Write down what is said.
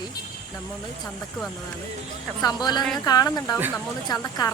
നമ്മൊന്ന് ചന്തക്ക് വന്നതാണ്. സംഭവം നിങ്ങൾ കാണുന്നുണ്ടാവും. നമ്മൊന്ന് ചന്ത.